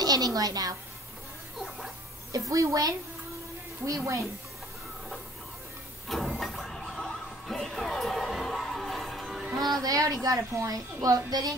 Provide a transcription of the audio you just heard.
Inning right now. If we win, we win. Well, they already got a point. Well, they didn't.